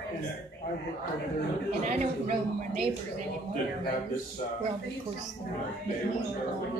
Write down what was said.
And I worked over there. And I don't know my neighbors anymore. Did you have this, Well, of course, the McNeil.